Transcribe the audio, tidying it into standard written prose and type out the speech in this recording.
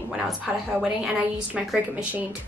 When I was part of her wedding, and I used my Cricut machine to